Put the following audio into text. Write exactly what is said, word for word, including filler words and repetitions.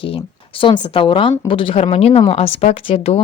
Сонце та Уран будуть в гармонійному аспекті до